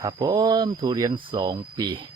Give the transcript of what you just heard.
ครับผมทุเรียน2 ปี